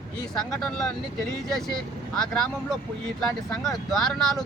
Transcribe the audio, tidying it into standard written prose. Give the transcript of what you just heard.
ఈ సంఘటనలన్నీ తెలియజేసి ఆ గ్రామంలో ఇట్లాంటి దారుణాలు.